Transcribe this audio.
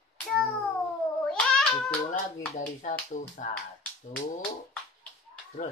Dua. Itu lagi dari 1, 1. Terus.